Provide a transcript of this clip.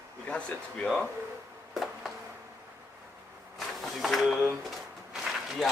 이게 한 세트고요. 지금 이